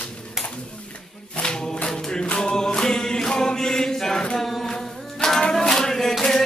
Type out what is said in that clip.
물고기 호미자국 나도 몰래.